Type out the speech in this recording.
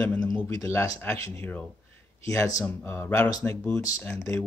Them in the movie The Last Action Hero. He had some rattlesnake boots, and they